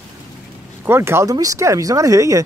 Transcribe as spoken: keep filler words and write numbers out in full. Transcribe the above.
Go on, Cal, don't be scared. He's not going to hurt you.